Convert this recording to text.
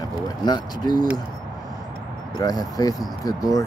What not to do, but I have faith in the good Lord.